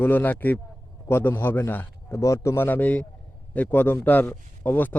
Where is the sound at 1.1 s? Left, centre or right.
Left.